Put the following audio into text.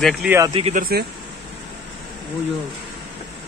Exactly आती किधर से? वो जो।